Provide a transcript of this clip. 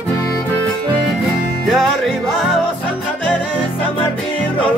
Ya arriba Santa Teresa Martín.